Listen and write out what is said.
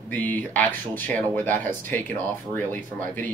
The actual channel where that has taken off really for my videos.